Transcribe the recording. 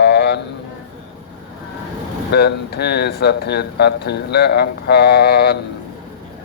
าน เป็นที่สถิตอัฐิและอังคาร